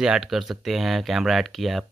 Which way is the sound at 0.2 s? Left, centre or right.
Centre.